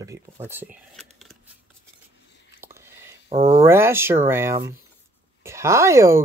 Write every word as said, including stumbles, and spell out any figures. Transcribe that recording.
People, let's see. Reshiram, Kyogre.